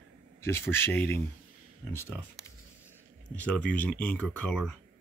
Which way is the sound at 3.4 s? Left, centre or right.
Centre.